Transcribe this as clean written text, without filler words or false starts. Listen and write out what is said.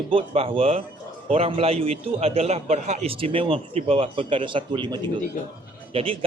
Sebut bahawa orang Melayu itu adalah berhak istimewa di bawah perkara 153. Jadi.